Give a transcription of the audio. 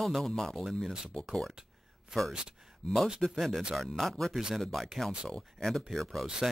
Well-known model in municipal court. First, most defendants are not represented by counsel and appear pro se.